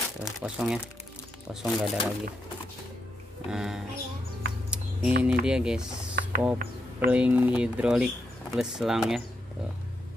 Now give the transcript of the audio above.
Tuh, kosong ya, kosong, nggak ada lagi. Nah, ini dia guys, kopling hidrolik plus selang ya. Tuh.